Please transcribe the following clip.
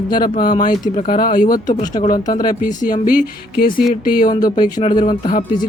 ತಜ್ಞರ ಮಾಹಿತಿ ಪ್ರಕಾರ 50 ಪ್ರಶ್ನೆಗಳು ಅಂತಂದರೆ PCMB KCET ಒಂದು ಪರೀಕ್ಷೆ ನಡೆದಿರುವಂತಹ ಫಿಸಿಕ್ಸ್.